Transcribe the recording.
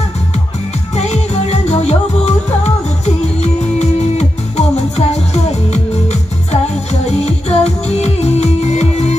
每个人都有不同的境遇，我们在这里，在这里等你。